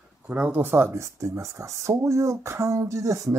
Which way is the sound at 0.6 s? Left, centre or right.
Right.